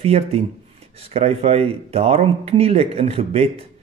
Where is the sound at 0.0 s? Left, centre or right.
Right.